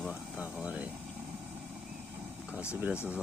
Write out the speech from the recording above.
Bax, dağları. Qazı biraz azaldı.